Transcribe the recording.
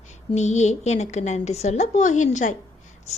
நீயே எனக்கு நன்றி சொல்ல போகின்றாய்.